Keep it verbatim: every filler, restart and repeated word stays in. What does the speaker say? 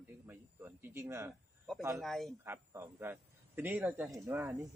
ที่มาสวนจริงๆนะ ว่าเป็นยังไง ครับตอบได้ทีนี้เราจะเห็นว่านี่